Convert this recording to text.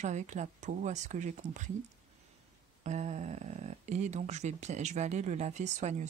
Avec la peau, à ce que j'ai compris. Et donc je vais aller le laver soigneusement.